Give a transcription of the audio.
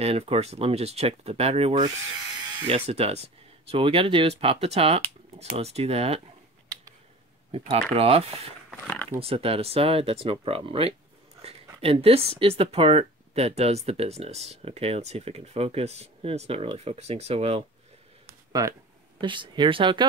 And of course, let me just check that the battery works. Yes, it does. So what we got to do is pop the top. So let's do that. We pop it off. We'll set that aside. That's no problem, right? And this is the part that does the business. Okay, let's see if it can focus. It's not really focusing so well. But here's how it goes.